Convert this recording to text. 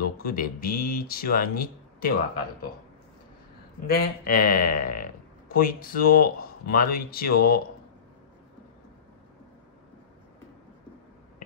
6で B1 は2ってわかると。で、こいつを、丸1を、